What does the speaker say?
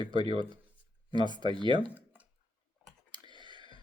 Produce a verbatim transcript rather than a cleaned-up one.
Період настає.